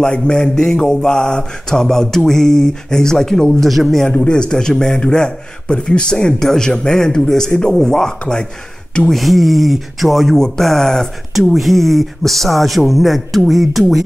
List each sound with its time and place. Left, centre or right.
0.0 s mantra: centre
3.6 s a man's voice: centre
4.1 s mantra: left
9.0 s a man's voice: centre
11.3 s a man's voice: centre